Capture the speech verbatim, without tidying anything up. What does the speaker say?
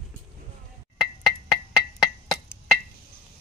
(no speech)